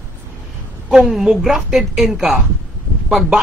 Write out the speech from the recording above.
Kung mo grafted in ka, pag